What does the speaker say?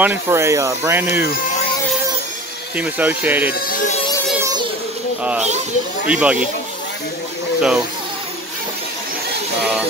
Running for a brand new Team Associated eBuggy. So.